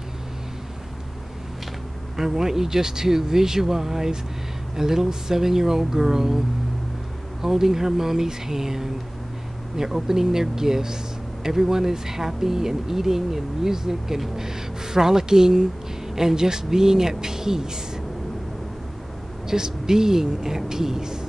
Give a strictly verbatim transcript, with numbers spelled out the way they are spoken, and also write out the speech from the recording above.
I want you just to visualize a little seven-year-old girl holding her mommy's hand. They're opening their gifts. Everyone is happy and eating and music and frolicking and just being at peace. Just being at peace.